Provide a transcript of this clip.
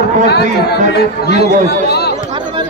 4-3 service 0 boys.